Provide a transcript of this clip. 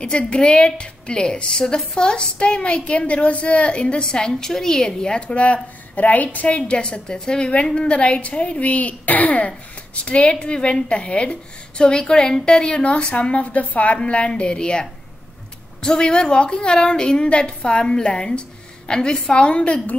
It's a great place. So the first time I came, there was a in the sanctuary area, thoda right side ja sakte the. We went on the right side, we straight we went ahead, so we could enter, some of the farmland area. So we were walking around in that farmlands and we found a group.